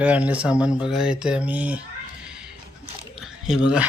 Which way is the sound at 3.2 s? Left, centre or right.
Centre.